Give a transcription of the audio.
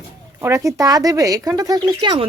ওরা কি তা দেবে? এখানটা থাকলে কেমন?